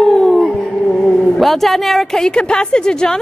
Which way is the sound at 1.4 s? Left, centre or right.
Centre.